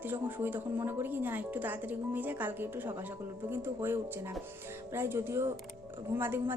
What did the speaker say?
যখন শুই তখন মনে করি কি না একটু তাড়াতাড়ি ঘুমিয়ে যায়, কালকে একটু সকাল সকাল উঠবো, কিন্তু হয়ে উঠছে না। প্রায় যদিও ঘুমাতে ঘুমাতে।